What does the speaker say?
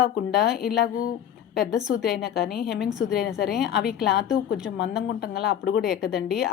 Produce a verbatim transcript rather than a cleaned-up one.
కాకుండా ఇలాగూ పెద్ద సూది అయినా కానీ, హెమ్మింగ్ సూది అయినా సరే, అవి క్లాత్ కొంచెం మందంగా ఉండటం వల్ల అప్పుడు కూడా ఎక్కదండి.